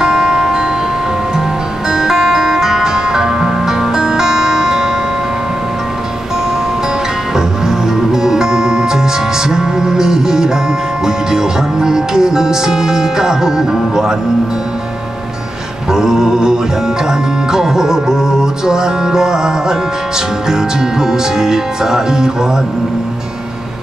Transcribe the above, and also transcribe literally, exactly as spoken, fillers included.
哦，这是啥物人？为著环境死到完，无嫌艰苦无专愿，想著政府实在烦。